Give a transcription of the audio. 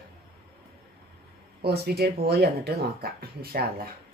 ഹോസ്പിറ്റലിൽ പോയി വന്നിട്ട് നോക്കാം ഇൻഷാ അല്ലാ.